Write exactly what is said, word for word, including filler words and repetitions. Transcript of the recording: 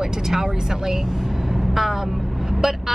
Went to Tao recently. Um, but